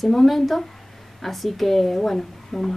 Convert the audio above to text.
Momento. Así que bueno, vamos.